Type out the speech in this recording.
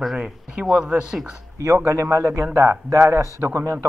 He was the sixth. Jo galima legenda, daręs dokumento.